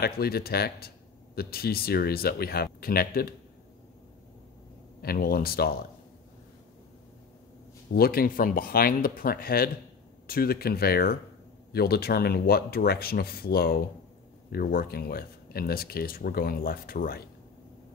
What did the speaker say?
Automatically detect the T-series that we have connected and we'll install it. Looking from behind the print head to the conveyor, you'll determine what direction of flow you're working with. In this case, we're going left to right.